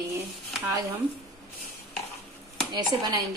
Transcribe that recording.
है। आज हम ऐसे बनाएंगे।